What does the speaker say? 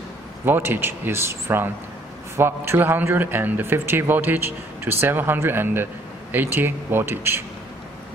Voltage is from 250 voltage to 780 voltage.